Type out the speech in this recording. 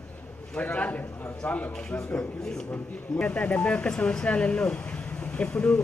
గత 71 సంవత్సరాలలో ఎప్పుడూ.